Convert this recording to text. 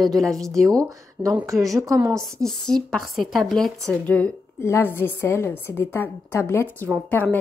De la vidéo. Donc je commence ici par ces tablettes de lave-vaisselle. C'est des tablettes qui vont permettre